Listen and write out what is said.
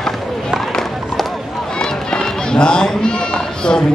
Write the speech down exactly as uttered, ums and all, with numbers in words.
Nine serving.